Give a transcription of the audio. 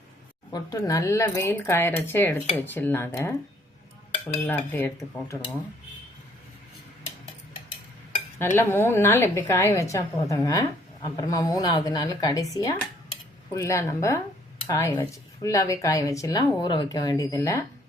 போட்டு நல்லா வெயில் காயறச்சே எடுத்து வச்சிடலாம். அதை ஃபுல்லாக அப்படியே எடுத்து போட்டுடுவோம். நல்லா 3 நாள் இப்படி காய வச்சா போதுங்க. அப்புறமா 3வது நாள் கடைசியாக ஃபுல்லாக நம்ம காய வச்சு ஃபுல்லாகவே காய வச்சிடலாம். ஊற வைக்க வேண்டியதில்லை.